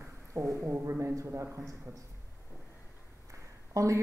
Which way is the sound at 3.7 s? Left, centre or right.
Right.